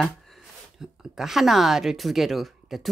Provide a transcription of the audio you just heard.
그러니까 하나를 두 개로, 그러니까 두